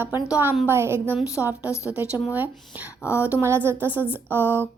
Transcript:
पण तो आंबा आहे एकदम सॉफ्ट असतो, त्याच्यामुळे तुम्हाला जर तसंच.